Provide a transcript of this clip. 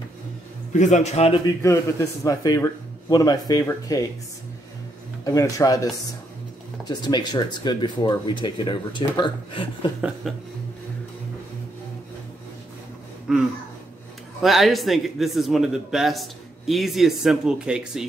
Because I'm trying to be good, but this is my favorite, one of my favorite cakes. I'm going to try this just to make sure it's good before we take it over to her. I just think this is one of the best, easiest, simple cakes that you